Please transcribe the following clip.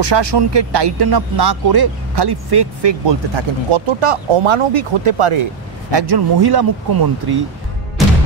প্রশাসনকে টাইটেন আপ না করে খালি ফেক ফেক বলতে থাকেন। কতটা অমানবিক হতে পারে একজন মহিলা মুখ্যমন্ত্রী।